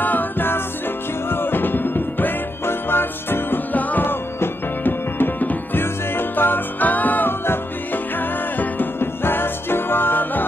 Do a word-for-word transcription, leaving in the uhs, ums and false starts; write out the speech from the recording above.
Now secure. The wait was much too long. Confusing thoughts all left behind. At last you are.